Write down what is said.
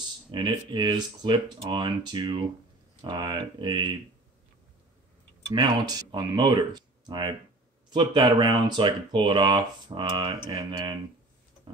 And it is clipped onto a mount on the motor. I flipped that around so I could pull it off and then